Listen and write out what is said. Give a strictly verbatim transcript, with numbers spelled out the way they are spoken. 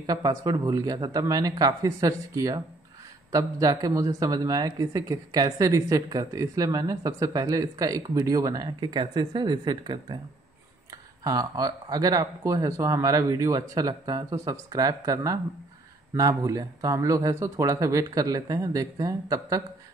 का पासवर्ड भूल गया था। तब मैंने काफ़ी सर्च किया, तब जाके मुझे समझ में आया कि इसे कैसे रीसेट करते। इसलिए मैंने सबसे पहले इसका एक वीडियो बनाया कि कैसे इसे रीसेट करते हैं। हाँ, और अगर आपको है सो हमारा वीडियो अच्छा लगता है तो सब्सक्राइब करना ना भूलें। तो हम लोग है सो थोड़ा सा वेट कर लेते हैं, देखते हैं तब तक।